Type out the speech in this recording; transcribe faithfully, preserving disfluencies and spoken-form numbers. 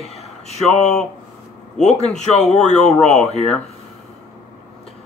Shaw, Walkinshaw Oreo Raw here.